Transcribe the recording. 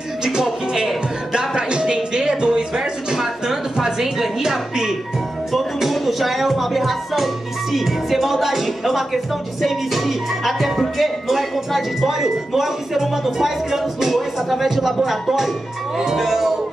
De qual que é? Dá pra entender? Dois versos te matando, fazendo RAP. Todo mundo já é uma aberração em si. Sem maldade, é uma questão de ser MC. Até porque não é contraditório, não é o que ser humano faz criando doenças através de laboratório. Então,